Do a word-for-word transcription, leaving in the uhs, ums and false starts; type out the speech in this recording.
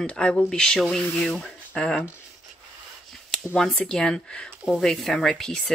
And I will be showing you uh, once again all the ephemera pieces.